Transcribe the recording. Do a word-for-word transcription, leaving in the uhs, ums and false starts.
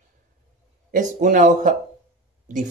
Es una hoja.